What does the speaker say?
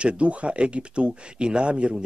Duha Egiptu i namjeru.